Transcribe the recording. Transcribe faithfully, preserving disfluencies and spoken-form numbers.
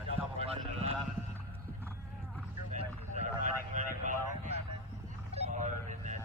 Double Russian eleven. Fences are running very well. Followed in.